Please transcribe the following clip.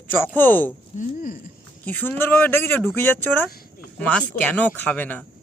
চখো কি সুন্দরভাবে দেখেছো ঢুকে যাচ্ছে ওরা। মাছ কেন খাবে না?